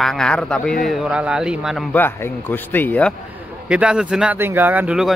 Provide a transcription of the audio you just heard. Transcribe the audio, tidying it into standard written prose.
Pangar tapi ora lali manembah ing Gusti ya. Kita sejenak tinggalkan dulu.